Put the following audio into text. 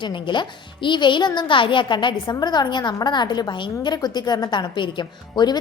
ണ്ടെങ്കിൽ ഈ വെയിലൊന്നും കാര്യമാക്കണ്ട. ഡിസംബർ തുടങ്ങിയാൽ നമ്മുടെ നാട്ടിൽ ഭയങ്കര കുത്തിക്കയറുന്ന തണുപ്പായിരിക്കും. ഒരു.